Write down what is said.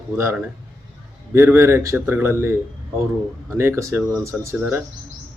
ಉದಾಹರಣೆ. ಬೇರೆ ಬೇರೆ ಕ್ಷೇತ್ರಗಳಲ್ಲಿ ಅವರು ಅನೇಕ ಸೇವೆಗಳನ್ನು ಸಲ್ಲಿಸಿದ್ದಾರೆ.